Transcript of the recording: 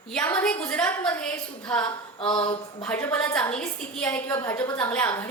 यामध्ये गुजरातमध्ये सुद्धा भाजपला चांगली स्थिती आहे किंवा भाजप चांगल्या आघाडी.